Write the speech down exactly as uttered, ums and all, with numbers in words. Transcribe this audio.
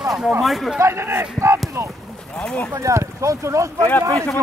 No, Michael. Dai, Nenè, rapido! Bravo! Non sbagliare, Soncio, non sbagliare!